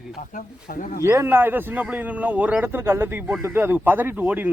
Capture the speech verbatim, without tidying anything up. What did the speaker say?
ஏன்னா இதை சின்ன பிள்ளைங்க ஒரு இடத்துல கல்லை தூக்கி போட்டுட்டு அது பதறிட்டு ஓடி.